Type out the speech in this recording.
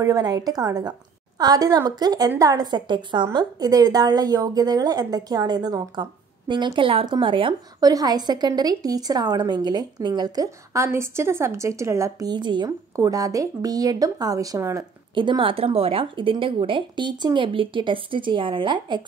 മുഴുവനായിട്ട് കാണുക. ആദ്യം നമുക്ക് എന്താണ് സെറ്റ് എക്സാം, ഇത് എഴുതാനുള്ള യോഗ്യതകൾ എന്തൊക്കെയാണെന്ന് നോക്കാം. നിങ്ങൾക്കെല്ലാവർക്കും അറിയാം, ഒരു higher secondary teacher ആവണമെങ്കിൽ നിങ്ങൾക്ക് ആ നിശ്ചിത സബ്ജക്റ്റിലുള്ള PGയും കൂടാതെ BEdും ആവശ്യമാണ്. ഇത് മാത്രം പോരാ, ഇതിന്റെ കൂടെ teaching ability test ചെയ്യാനുള്ള